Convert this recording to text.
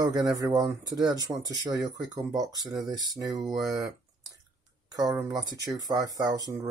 Hello again everyone. Today I just want to show you a quick unboxing of this new Korum Latitude 5000